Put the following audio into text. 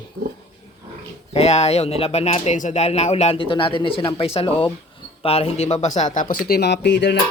Kaya yun, nilaban natin. So dahil naulan, dito natin sinampay sa loob para hindi mabasa. Tapos ito yung mga feeder na.